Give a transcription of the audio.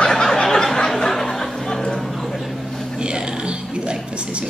Yeah, you like pussy too.